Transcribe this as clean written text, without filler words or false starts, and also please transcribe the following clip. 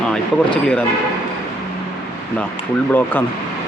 ഇപ്പോൾ കുറച്ച് ക്ലിയർ ആണ്. എന്താ ഫുൾ ബ്ലോക്കാണ്.